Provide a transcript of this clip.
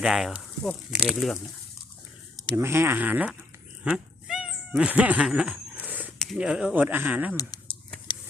ได้วะโอ้ได้เรื่องละ เดี๋ยวไม่ให้อาหารละ ฮะ ไม่ให้อาหารละ เดี๋ยวอดอาหารแล้ว